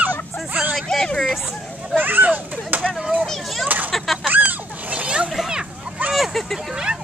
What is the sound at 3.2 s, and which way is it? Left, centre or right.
Speech, centre.